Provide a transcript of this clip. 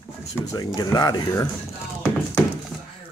As soon as I can get it out of here.